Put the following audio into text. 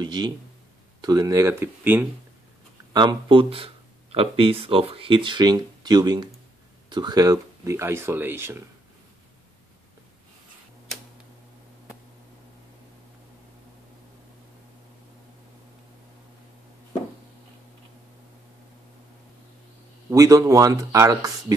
G to the negative pin and put a piece of heatshrink tubing to help the isolation. We don't want arcs